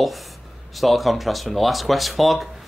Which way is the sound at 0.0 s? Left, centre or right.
Centre.